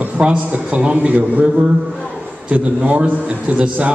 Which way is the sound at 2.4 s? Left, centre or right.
Right.